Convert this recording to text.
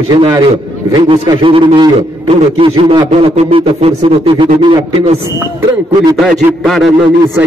Genário vem buscar jogo no meio. Por aqui, Gilmar, bola com muita força, não teve domínio, apenas tranquilidade para Nani. Sai.